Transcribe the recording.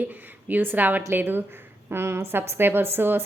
Views రావట్లేదు, subscribers.